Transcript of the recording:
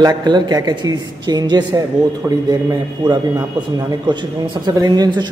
Black colour क्या क्या चीज़ changes है वो थोड़ी देर में पूरा भी मैं आपको समझाने की कोशिश करूँगा। सबसे पहले इंजन से।